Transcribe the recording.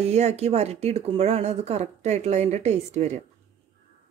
ആക്കി വരട്ടിയെടുക്കുമ്പോഴാണ് അത് കറക്റ്റായിട്ടുള്ള അതിന്റെ ടേസ്റ്റ് വരിക.